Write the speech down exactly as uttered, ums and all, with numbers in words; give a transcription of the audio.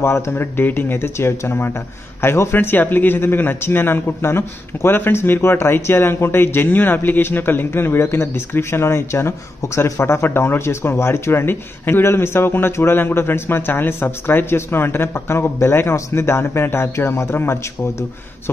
వాళ్ళతో మీరు డేటింగ్ అయితే చేయొచ్చు అనమాట. I hope friends ఈ అప్లికేషన్ అయితే మీకు నచ్చింది అని అనుకుంటున్నాను. ఒకవేళ ఫ్రెండ్స్ మీరు కూడా ట్రై చేయాలి అనుకుంటే ఈ జెన్యూన్ అప్లికేషన్ యొక్క లింక్ నేను వీడియో కింద డిస్క్రిప్షన్లోనే ఇచ్చాను. ఒకసారి ఫటాఫట్ డౌన్లోడ్ చేసుకొని వాడి చూడండి. అండ్ వీడియోలు మిస్ అవ్వకుండా చూడాలి అనుకుంటే ఫ్రెండ్స్ మన ఛానల్ని సబ్స్క్రైబ్ చేసుకున్న వెంటనే పక్కన ఒక బెల్ ఐకాన్ వస్తుంది, దానిపైన ట్యాప్ చేయడం మాత్రం మర్చిపోవద్దు. సో.